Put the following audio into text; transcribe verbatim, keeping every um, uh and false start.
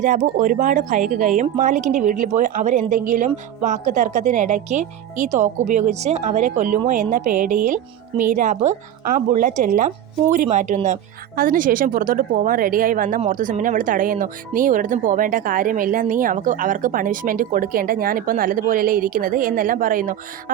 മീരാബ് ഒരുപാട് ഭയക്കുകയും മാലിക്കിന്റെ വീട്ടിൽ പോയി അവരെന്തെങ്കിലും വാക്ക് തർക്കത്തിനിടയ്ക്ക് ഈ തോക്കുപയോഗിച്ച് അവരെ കൊല്ലുമോ എന്ന പേടിയിൽ മീരാബ് ആ ബുള്ളറ്റെല്ലാം ഊരി മാറ്റുന്നു. അതിനുശേഷം പുറത്തോട്ട് പോകാൻ റെഡിയായി വന്ന മോർത്തസമിനെ അവൾ തടയുന്നു. നീ ഒരിടത്തും പോവേണ്ട കാര്യമില്ല, നീ അവർക്ക് അവർക്ക് പണിഷ്മെൻറ്റ് കൊടുക്കേണ്ട, ഞാനിപ്പോൾ നല്ലതുപോലെയല്ലേ ഇരിക്കുന്നത് എന്നെല്ലാം പറയുന്നു.